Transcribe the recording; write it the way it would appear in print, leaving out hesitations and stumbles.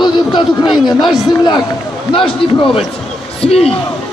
Депутат України, наш земляк, наш дніпровець, свій.